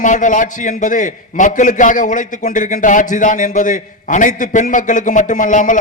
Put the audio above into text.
Model ஆட்சி என்பது மக்களுக்காக உழைத்துக் கொண்டிருக்கின்ற ஆட்சிதான் என்பது அனைத்து பெண் மக்களுக்கு மட்டுமல்லாமல்.